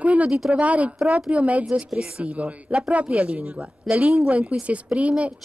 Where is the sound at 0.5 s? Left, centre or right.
Right.